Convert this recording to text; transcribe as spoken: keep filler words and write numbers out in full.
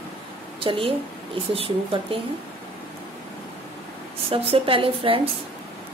चलिए इसे शुरू करते हैं। सबसे पहले फ्रेंड्स,